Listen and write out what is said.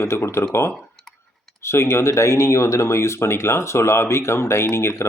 வந்து கொடுத்துருக்கோம். ஸோ இங்கே வந்து டைனிங்கை வந்து நம்ம யூஸ் பண்ணிக்கலாம். So lobby come dining இருக்கிற.